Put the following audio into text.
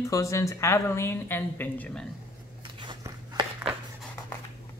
Cousins Adeline and Benjamin.